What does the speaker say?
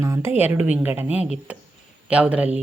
ಅಂತ ಎರಡು ವಿಂಗಡಣೆ ಆಗಿತ್ತು. ಯಾವುದರಲ್ಲಿ?